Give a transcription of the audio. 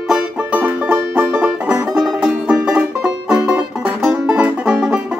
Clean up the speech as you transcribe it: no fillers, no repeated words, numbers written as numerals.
(no speech)